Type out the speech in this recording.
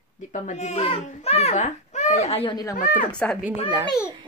Di pa madilim, di ba? Kaya ayaw nilang matulog, sabi nila.